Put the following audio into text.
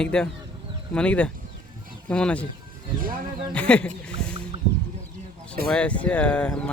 মানিকদা, মানিকদা কেমন আছে? সবাই আসছে।